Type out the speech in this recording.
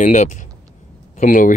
End up coming over.